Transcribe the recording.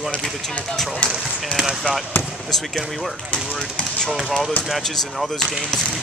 Want to be the team that controls it. And I thought this weekend we were. We were in control of all those matches and all those games. We